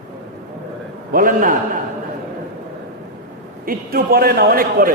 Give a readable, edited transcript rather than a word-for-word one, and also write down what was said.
বলেন না, একটু পরে না অনেক পরে?